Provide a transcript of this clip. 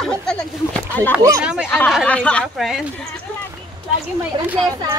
Talaga. Alalay na, may alalay ka, friend. Lagi may prinsesa.